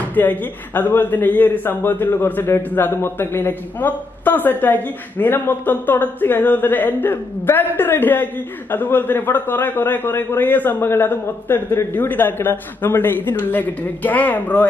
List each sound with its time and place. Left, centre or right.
0.1 s a man's voice: left